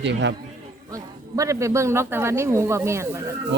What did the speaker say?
จริงครับ บ่ได้ไปเบิ่งนอกแต่ว่าในหูว่าแม่นว่าซั่น